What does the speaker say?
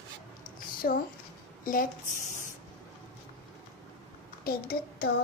So let's take the third.